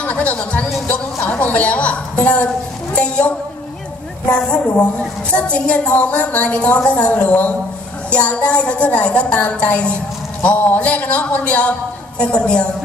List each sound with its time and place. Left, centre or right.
0.0 s a woman's voice: left